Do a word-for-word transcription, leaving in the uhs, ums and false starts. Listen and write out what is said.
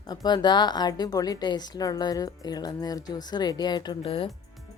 അപ്പോൾ ഇതാ അടിപൊളി ടേസ്റ്റിലുള്ളൊരു ഇളനീർ ജ്യൂസ് റെഡി ആയിട്ടുണ്ട്.